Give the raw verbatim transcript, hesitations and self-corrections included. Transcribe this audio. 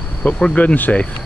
But we're good and safe.